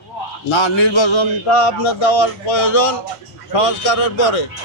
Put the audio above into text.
না, নির্বাচনটা আপনার দেওয়ার প্রয়োজন সংস্কারের পরে।